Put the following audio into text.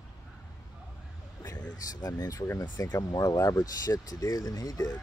Okay, so that means we're going to think of more elaborate shit to do than he did.